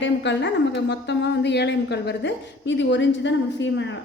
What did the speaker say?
7.75னா நமக்கு மொத்தமாக வந்து 7.75 வருது. மீதி 1 இன்ச்சு தான் நமக்கு சீம்.